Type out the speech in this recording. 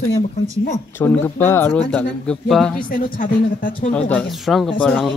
Chongipa aro dal·gipa aro dal·sranggiparang.